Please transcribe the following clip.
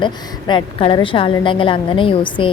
Red colour shawl ഉണ്ടെങ്കിൽ അങ്ങനെ use.